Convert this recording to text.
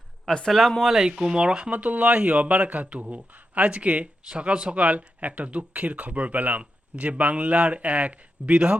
আসসালামু আলাইকুম রহমতুল্লাহি ওবারাকাতুহু। আজকে সকাল সকাল একটা দুঃখের খবর পেলাম যে বাংলার এক বিধবা।